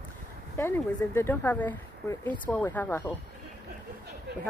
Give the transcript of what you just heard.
Anyways, if they don't have it, we eat what we have at home. We